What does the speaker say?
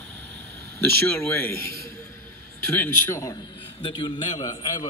The sure way to ensure that you never ever